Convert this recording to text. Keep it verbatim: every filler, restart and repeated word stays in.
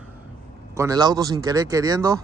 Con el auto sin querer queriendo.